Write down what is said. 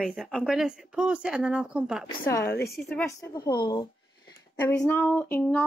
I'm going to pause it and then I'll come back. So this is the rest of the haul. There is no